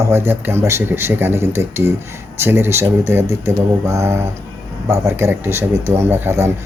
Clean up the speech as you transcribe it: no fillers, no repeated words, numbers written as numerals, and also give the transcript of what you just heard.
হয় দেবকে আমরা সেখানে কিন্তু একটি ছেলের হিসাবে দেখতে পাবো বা বাবার ক্যারেক্টার হিসাবে। তো আমরা খাদান।